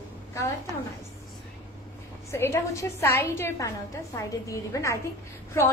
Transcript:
কালারটাও nice. So এটা হচ্ছে সাইডের প্যানেলটা, সাইডে দিয়ে দিবেন। I think.